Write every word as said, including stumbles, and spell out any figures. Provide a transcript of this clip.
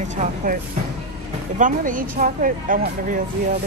Chocolate. If I'm gonna eat chocolate, I want the real deal.